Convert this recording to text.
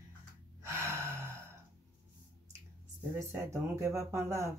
Spirit said, don't give up on love.